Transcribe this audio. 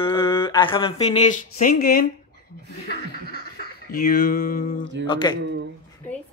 I haven't finished singing. You. Okay.